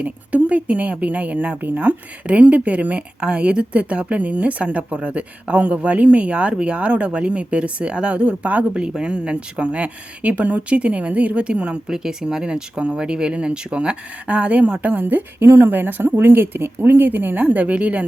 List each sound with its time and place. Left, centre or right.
0.0 s speech: right